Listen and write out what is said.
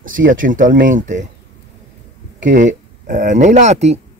sia centralmente che nei lati.